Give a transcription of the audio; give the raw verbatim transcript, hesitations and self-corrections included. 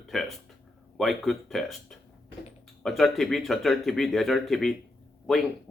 테스트, 마이크 테스트. 어쩔 티비, 저쩔 티비, 내절 티비, 뿌잉.